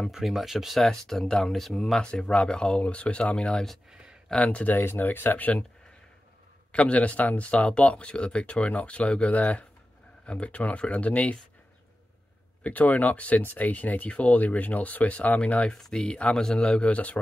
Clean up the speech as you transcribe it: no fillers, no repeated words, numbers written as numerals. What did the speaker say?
I'm pretty much obsessed and down this massive rabbit hole of Swiss Army knives, and today is no exception. Comes in a standard style box, you've got the Victorinox logo there and Victorinox written underneath. Victorinox since 1884, the original Swiss Army knife. The Amazon logos, that's where